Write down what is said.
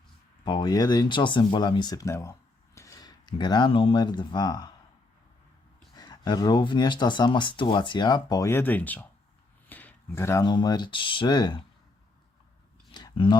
Pojedynczo symbolami sypnęło. Gra numer 2. Również ta sama sytuacja, pojedynczo. Gra numer 3. No.